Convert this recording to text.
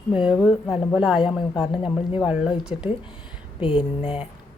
Wave നല്ലപോലെ ആയാൽ മതി. കാരണം നമ്മളിനി വെള്ളം ഒഴിച്ചിട്ട് പിന്നെ.